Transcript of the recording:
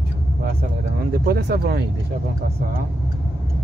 Vai acelerando. Depois dessa van aí, deixa a van passar.